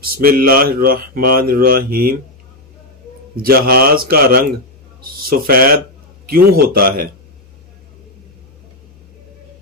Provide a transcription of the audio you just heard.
बिस्मिल्लाहिर्रहमानिर्रहीम। जहाज़ का रंग सफ़ेद क्यों होता है?